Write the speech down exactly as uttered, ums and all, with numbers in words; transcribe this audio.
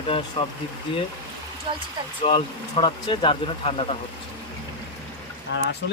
এটা সব দিক দিয়ে জল ছিটাচ্ছে, জল ছড়াচ্ছে, যার জন্য ঠান্ডাটা হচ্ছে। আর আসলে।